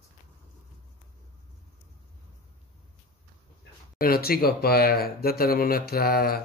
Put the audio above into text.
Bueno chicos, pues ya tenemos nuestra